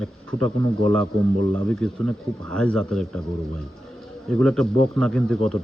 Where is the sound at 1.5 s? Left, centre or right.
Centre.